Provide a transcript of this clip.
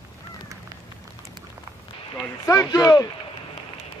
Roger. Same drill.